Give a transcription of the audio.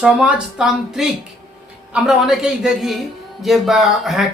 সমাজতান্ত্রিক। আমরা অনেকেই দেখি যে হ্যাঁ।